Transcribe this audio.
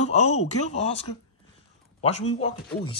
Oh, careful, Oscar. Watch we walking. Oh, he's